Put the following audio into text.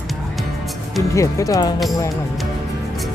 วินเทจก็จะแรงๆหน่อย